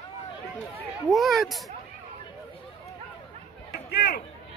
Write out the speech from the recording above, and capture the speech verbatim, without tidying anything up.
What?